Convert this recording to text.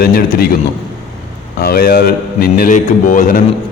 തിരഞ്ഞെടുത്തിരിക്കുന്നു. ആകയാൽ നിന്നിലേക്ക് ബോധനം.